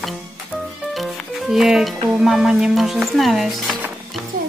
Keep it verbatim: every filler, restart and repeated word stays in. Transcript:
Jejku, mama nie może znaleźć.